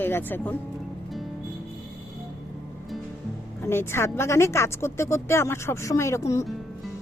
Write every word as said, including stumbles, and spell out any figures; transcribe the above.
হয়ে গেছে এখন। মানে ছাদ বাগানে কাজ করতে করতে আমার সবসময় এরকম।